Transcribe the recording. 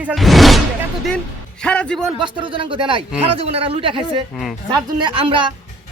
এতদিন সারা জীবন বস্তার ওজন দেয় নাই, সারা জীবন এরা লুটা খাইছে, যার জন্য আমরা।